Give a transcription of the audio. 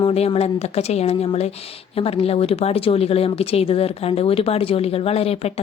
കൊണ്ട് നമ്മൾ എന്തൊക്കെ ചെയ്യണം. ഞാൻ പറഞ്ഞില്ല, ഒരുപാട് ജോലികൾ നമുക്ക് ചെയ്തു തീർക്കാണ്ട്, ഒരുപാട് ജോലികൾ വളരെ പെട്ടെന്ന്.